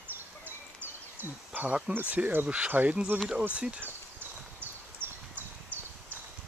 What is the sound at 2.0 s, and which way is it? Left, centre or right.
Speech, right.